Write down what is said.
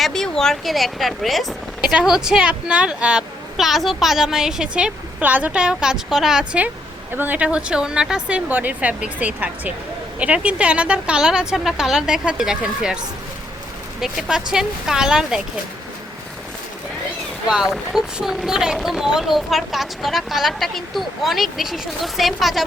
Heavy ওয়ার্কের একটা dress. এটা হচ্ছে আপনার প্লাজো পাজামা এসেছে, প্লাজোটায়ও কাজ করা আছে এবং এটা হচ্ছে ওড়নাটা সেম বডির ফ্যাব্রিক্সেই থাকছে। এটার কিন্তু অ্যানাদার কালার আছে, আমরা কালার দেখাচ্ছি। দেখেন ভিউয়ার্স, দেখতে পাচ্ছেন কালার দেখেন, ওয়াও, খুব সুন্দর, একদম অল ওভার কাজ করা। কালারটা কিন্তু অনেক বেশি সুন্দর, সেম পাজামা।